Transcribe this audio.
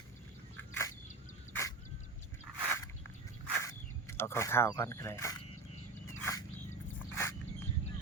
เอาคร่าวๆก่อนก็ได้